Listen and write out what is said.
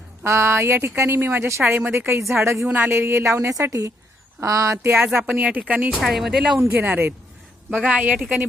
या ठिकाणी मी माझ्या शाळेमध्ये काही झाडं घेऊन आलेली आहे लावण्यासाठी. ते आज आपण या ठिकाणी शाळेमध्ये लावून घेणार आहेत. बघा, या ठिकाणी.